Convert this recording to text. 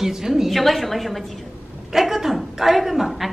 기준이. 什么什么什么基准？ 깨끗한, 깔끔한.